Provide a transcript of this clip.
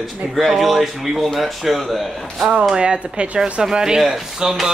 Congratulations, we will not show that. Oh, yeah, it's a picture of somebody? Yeah, somebody.